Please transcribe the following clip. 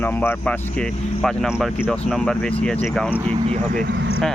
Number 5 number কি 10 number বেশি আছে, গ্রাউন্ড গিয়ে কী হবে, হ্যাঁ।